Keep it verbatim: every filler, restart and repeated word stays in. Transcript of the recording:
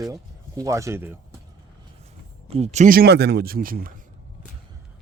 그거 아셔야 돼요. 그 증식만 되는 거죠, 증식만.